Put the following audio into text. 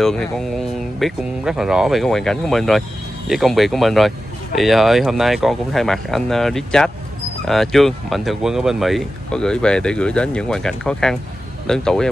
Đường thì con biết cũng rất là rõ về cái hoàn cảnh của mình rồi, với công việc của mình rồi. Thì hôm nay con cũng thay mặt anh Richard Trương, Mạnh Thường Quân ở bên Mỹ có gửi về để gửi đến những hoàn cảnh khó khăn lớn tuổi.